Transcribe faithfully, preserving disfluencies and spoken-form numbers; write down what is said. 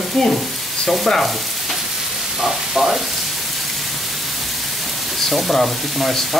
Puro. Esse é o brabo. Rapaz. Esse é o brabo. O que que nós faz?